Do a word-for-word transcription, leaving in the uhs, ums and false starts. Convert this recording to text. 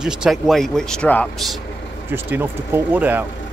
Just take weight with straps, just enough to pull wood out.